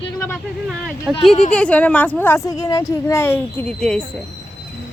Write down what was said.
কি দিতে এসে? মানে মাছ মাছ আছে কি না ঠিক না, এই কি দিতে এসে।